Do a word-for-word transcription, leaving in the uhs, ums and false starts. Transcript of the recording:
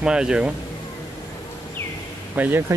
ខ្មែរយើងខ្មែរយើងឃើញ។